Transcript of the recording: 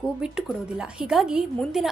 ಬಿಟ್ಟುಕೊಡುವುದಿಲ್ಲ. ಹೀಗಾಗಿ ಮುಂದಿನ.